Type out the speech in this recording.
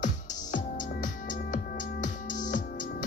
(no speech)